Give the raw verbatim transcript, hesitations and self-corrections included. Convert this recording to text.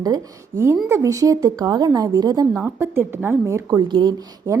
இந்த விஷயத்துக்காக நான் விரதம் நாற்பத்தெட்டு நாள் மேற்கொள்கிறேன்.